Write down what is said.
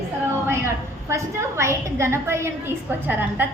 Oh my God, first white గణపయ్యని తీసుకొచ్చారంట.